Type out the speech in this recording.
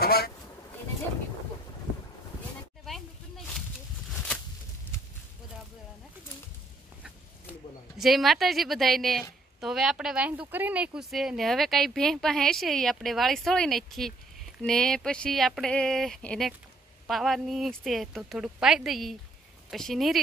એને વાંદું કરી નાખ્યું છે. બોદળા બોદળા નાખી દઈએ. જય માતાજી બધાયને. તો હવે આપણે વાંદું કરી નાખ્યું છે ને હવે કાંઈ ભેં પાસે હશે એ આપણે વાળી સળી નાખી ને પછી આપણે એને પાવાની છે તો થોડુંક પાઈ દઈએ, પછી નીરી.